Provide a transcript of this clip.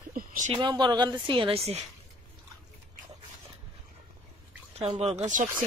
সীমা বড় গান ছিঁড়ে লাইছে, কারণ বড় গাছ সব।